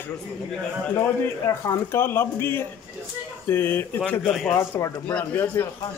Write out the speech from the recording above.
لو جی، ایہہ خانقاہ لبھ گئی اے تے ایتھے دربار تہاڈے بناندے آ تے۔